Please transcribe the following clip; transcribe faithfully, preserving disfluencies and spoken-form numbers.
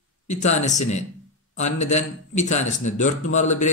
Bir tanesini anneden, bir tanesini dört numaralı birey.